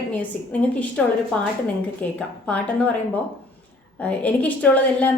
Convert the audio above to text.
Music, നിങ്ങൾക്ക് ഇഷ്ടമുള്ളൊരു പാട്ട് നിങ്ങൾക്ക് കേൾക്കാം. പാട്ടെന്ന് പറയുമ്പോൾ എനിക്കിഷ്ടമുള്ളതെല്ലാം.